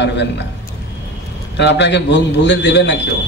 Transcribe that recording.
পারবেন না, কারণ আপনাকে ভুলে দেবে না কেউ।